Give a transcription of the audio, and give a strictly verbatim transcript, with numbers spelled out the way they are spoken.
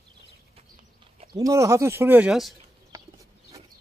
Bunları hafif sulayacağız.